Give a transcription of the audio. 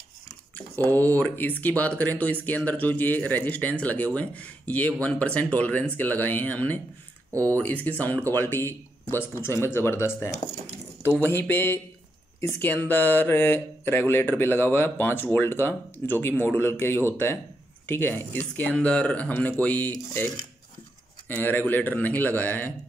और इसकी बात करें तो इसके अंदर जो ये रेजिस्टेंस लगे हुए हैं ये 1% टॉलरेंस के लगाए हैं हमने। और इसकी साउंड क्वालिटी बस पूछो मत, ज़बरदस्त है। तो वहीं पे इसके अंदर रेगुलेटर भी लगा हुआ है 5 वोल्ट का, जो कि मॉड्यूलर के लिए होता है, ठीक है। इसके अंदर हमने कोई एक रेगुलेटर नहीं लगाया है।